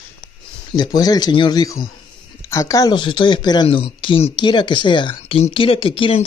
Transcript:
Después el Señor dijo: acá los estoy esperando, quien quiera que sea, quien quiera que quieren.